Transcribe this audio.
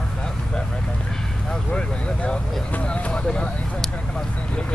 I was worried when you went.